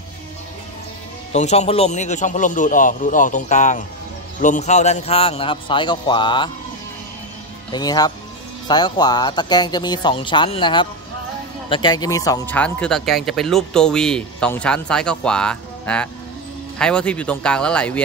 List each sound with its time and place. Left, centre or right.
1.3 s speech: left
7.7 s speech: centre